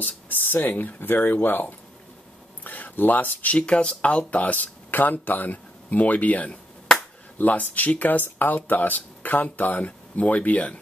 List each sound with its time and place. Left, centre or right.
0.0 s speech: left
2.6 s a sound: left
3.5 s speech: left